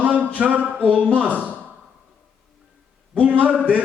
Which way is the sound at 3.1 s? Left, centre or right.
Right.